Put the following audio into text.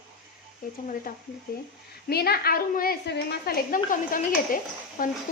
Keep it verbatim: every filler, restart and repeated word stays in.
याच्यामध्ये टाकून घेते. मी ना आरूमुळे सगळे मसाले एकदम कमी कमी घेते, पण.